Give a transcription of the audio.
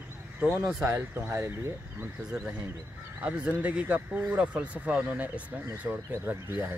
दोनों साइल तुम्हारे लिए मुंतज़िर रहेंगे। अब ज़िंदगी का पूरा फ़लसफ़ा उन्होंने इसमें निचोड़ के रख दिया है।